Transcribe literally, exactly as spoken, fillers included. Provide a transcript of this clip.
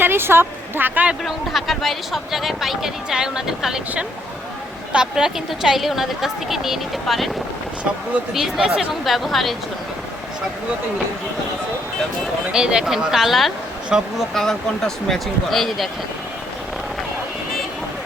পাইকারি সব ঢাকা এবং ঢাকার বাইরে সব জায়গায় পাইকারি যায় ওনাদের কালেকশন। তো আপনারা কিন্তু চাইলে ওনাদের কাছ থেকে নিয়ে নিতে পারেন সবগুলোতে বিজনেস এবং ব্যবহারের জন্য। সবগুলোতে হিডেন জিপার আছে। এর মধ্যে অনেক এই দেখেন কালার, সবগুলো colour contrast matching করা। এই যে দেখেন।